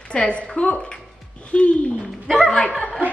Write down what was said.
It says cook he. Like.